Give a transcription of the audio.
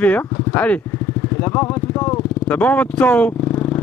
Hein. Allez. Et d'abord on va tout en haut. D'abord on va tout en haut.